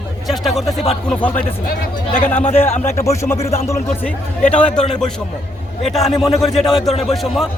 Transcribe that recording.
চেষ্টা করতেছি, বাট কোনো ফল পাইতেছি না। দেখেন, আমরা একটা বৈষম্য বিরোধী আন্দোলন করছি, এটাও এক ধরনের বৈষম্য। এটা আমি মনে করি যে এটাও এক ধরনের বৈষম্য।